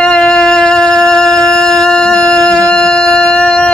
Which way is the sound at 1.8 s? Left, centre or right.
Left.